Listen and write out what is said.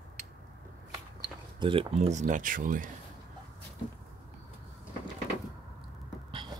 Let it move naturally.